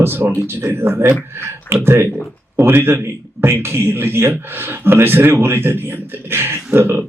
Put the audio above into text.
Sound engineer ಇದ್ದಾನೆ. ಮತ್ತು ಉರಿದನಿ ಬೆಂಕಿ ಎಲ್ಲಿದೆಯಾ, ಅವನ ಹೆಸರೇ ಉರಿದನಿ ಅಂತೆ.